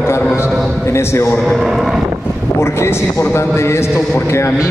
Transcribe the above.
Carlos en ese orden. ¿Por qué es importante esto? Porque a mí